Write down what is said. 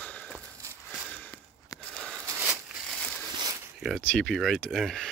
You got a teepee right there.